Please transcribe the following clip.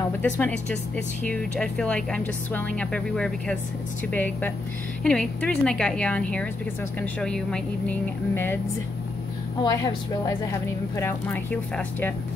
But this one is just, it's huge. I feel like I'm just swelling up everywhere because it's too big. But anyway, the reason I got you on here is because I was going to show you my evening meds. Oh, I have just realized I haven't even put out my Healfast yet.